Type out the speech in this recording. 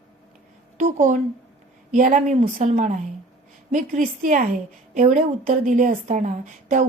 तू कोण? याला मी मुसलमान आहे, मी ख्रिस्ती आहे एवढे उत्तर दिले असताना त्या.